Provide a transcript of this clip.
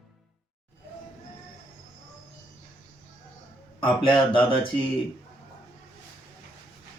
आपल्या दादाची.